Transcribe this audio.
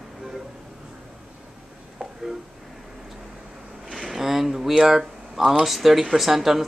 And we are almost 30% done with